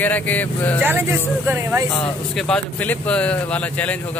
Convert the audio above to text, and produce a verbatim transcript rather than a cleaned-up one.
कह रहा है कि चैलेंजेस शुरू करेंगे भाई। आ, उसके बाद फिलिप वाला चैलेंज होगा।